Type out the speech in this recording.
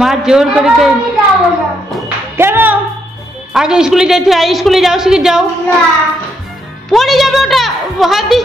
মা জোর করে কেন? আগে স্কুলে যেতে হয়, স্কুলে যাও, শিখে যাও, পড়ে যাবে ওটা, হাত দিস.